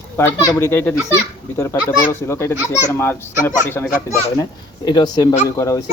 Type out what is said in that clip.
Pipe মোটামুটি কেটে দিছি, ভিতরে পাইপটা বড় ছিল কেটে দিছি, এখানে মাঝখানে পার্টিশনে কাটতে হয় না, এটাও সেমভাবে করা হয়েছে।